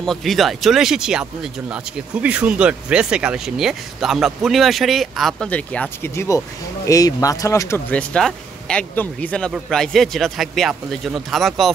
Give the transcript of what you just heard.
মোহাম্মদ হৃদয় চলে এসেছি আপনাদের জন্য আজকে খুবই সুন্দর ড্রেসের কালেকশন নিয়ে। তো আমরা পূর্ণিমা শাড়ি আপনাদেরকে আজকে দিব এই মাথা নষ্ট ড্রেসটা একদম রিজনেবল প্রাইসে, যেটা থাকবে আপনাদের জন্য ধামাকা।